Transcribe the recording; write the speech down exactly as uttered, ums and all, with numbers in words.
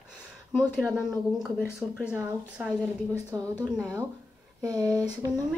Molti la danno comunque per sorpresa outsider di questo torneo. E secondo me.